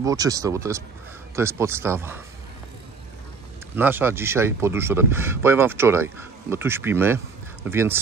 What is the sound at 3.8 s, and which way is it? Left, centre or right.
Speech, centre.